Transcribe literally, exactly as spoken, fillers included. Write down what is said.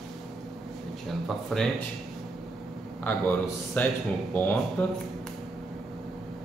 Penteando para frente. Agora o sétimo ponto.